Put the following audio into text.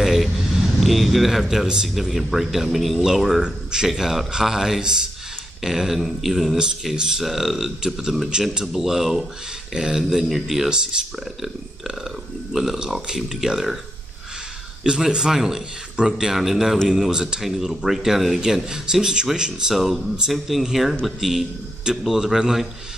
You're going to have to have a significant breakdown, meaning lower shakeout highs, and even in this case, the dip of the magenta below, and then your DOC spread. And when those all came together is when it finally broke down. And now, I mean, there was a tiny little breakdown. And again, same situation. So same thing here with the dip below the red line.